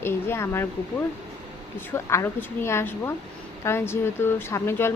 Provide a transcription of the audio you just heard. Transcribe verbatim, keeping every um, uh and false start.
এই যে আমার গোপুর কিছু আরও কিছু নিয়ে আসবো, কারণ যেহেতু সামনে জল।